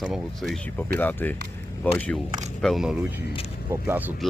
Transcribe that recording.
Samochód, co jeździ po Pilaty, woził pełno ludzi po placu.